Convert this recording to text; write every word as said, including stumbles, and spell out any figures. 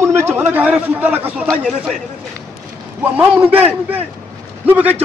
Minnu bɛ jamana ka hɛrɛ f'u da la ka sɔrɔ u t'a ɲɛlen fɛ, wa maa minnu bɛ yen n'u bɛ kɛ.